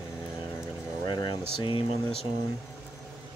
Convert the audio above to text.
And we're going to go right around the seam on this one.